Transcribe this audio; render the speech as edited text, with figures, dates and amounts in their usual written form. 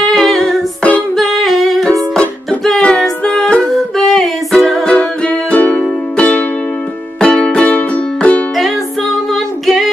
Best, the best, the best, the best of you. And someone.